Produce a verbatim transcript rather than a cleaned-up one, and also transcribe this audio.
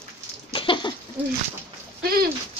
Mm.